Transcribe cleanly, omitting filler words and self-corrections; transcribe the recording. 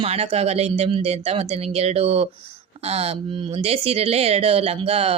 ಮಾಡೋಕ್ಕಾಗಲ್ಲ ಹಿಂದೆ ಮುಂದೆ ಅಂತ. ಮತ್ತು ನನಗೆ ಎರಡು ಒಂದೇ ಸೀರೆಯಲ್ಲೇ ಎರಡು ಲಂಗ.